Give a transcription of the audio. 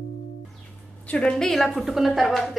చూడండి, ఇలా కుట్టుకున్న తర్వాత.